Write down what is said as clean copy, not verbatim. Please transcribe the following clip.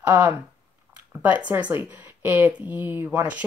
But seriously, if you want to